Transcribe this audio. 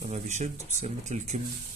لما بيشد بصير مثل الكب.